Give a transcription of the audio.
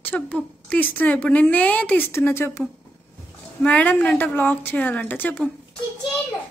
చెప్పు, తీస్తున్నా ఇప్పుడు నిన్నే తీస్తున్నా చెప్పు. మేడం అంటే వ్లాగ్ చేయాలంట చెప్పు.